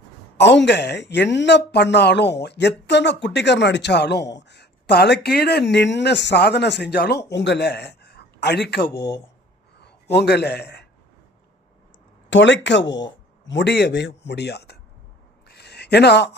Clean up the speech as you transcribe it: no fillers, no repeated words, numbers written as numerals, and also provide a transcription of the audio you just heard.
அவங்க என்ன பண்ணாலும், எத்தனை குட்டிக்காரன் அடித்தாலும், தலைக்கீழ நின்று சாதனை செஞ்சாலும் உங்களை அழிக்கவோ உங்களை தொலைக்கவோ முடியவே முடியாது. ஏன்னா